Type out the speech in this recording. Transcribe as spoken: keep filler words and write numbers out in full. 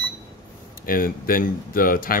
And then the timer.